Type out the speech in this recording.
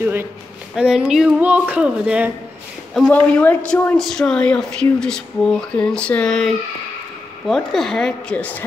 Do it. And then you walk over there, and while you are joined Stryoff, you just walk and say, what the heck just